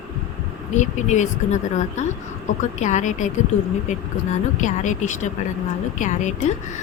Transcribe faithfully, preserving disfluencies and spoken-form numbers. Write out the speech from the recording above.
బియ్యం పిండి వేసుకున్న తర్వాత ఒక క్యారెట్ అయితే తురిమి పెట్టుకున్నాను. క్యారెట్ ఇష్టపడని వాళ్ళు క్యారెట్.